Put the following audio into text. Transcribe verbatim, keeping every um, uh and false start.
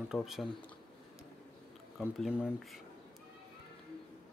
Option, complement.